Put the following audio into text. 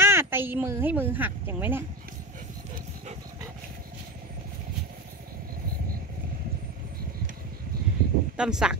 ตีมือให้มือหักอย่างไหมเนี่ย ต้นสัก